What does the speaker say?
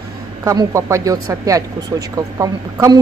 Кому попадется 5 кусочков, кому